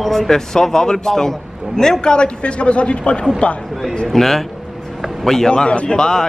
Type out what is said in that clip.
É só válvula e pistão. Nem o cara que fez cabeçote a gente pode culpar. Né? Olha lá, rapaz.